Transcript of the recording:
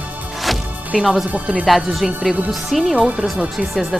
Tem novas oportunidades de emprego do Cine e outras notícias da